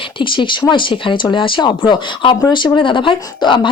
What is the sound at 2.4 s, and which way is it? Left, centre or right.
Speech, left.